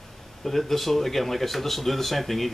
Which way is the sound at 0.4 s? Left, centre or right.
Centre.